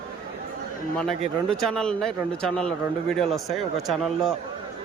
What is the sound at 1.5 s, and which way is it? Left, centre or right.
Speech, centre.